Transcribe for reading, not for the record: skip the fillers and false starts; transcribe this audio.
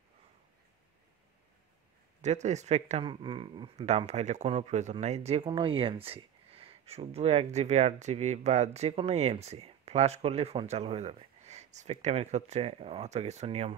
যেহেতু spectrum dump ফাইলে কোনো প্রয়োজন নাই, যে কোনো ইএমসি শুধু 1 জিবি 8 জিবি বা যে কোনো ইএমসি ফ্লাশ করলেই ফোন চালু হয়ে যাবে। স্পেকট্রামের ক্ষেত্রে অত কিছু নিয়ম।